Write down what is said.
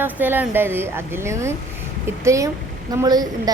അവസ്ഥയിലാണ് ഉണ്ടായത്. അതിൽ നിന്ന് ഇത്രയും നമ്മൾ.